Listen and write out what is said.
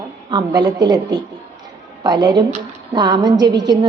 അമ്പലത്തിലെത്തി. പലരും നാമം ജപിക്കുന്നത്.